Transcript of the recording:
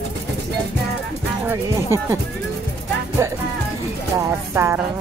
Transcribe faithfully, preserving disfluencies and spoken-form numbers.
Dasar.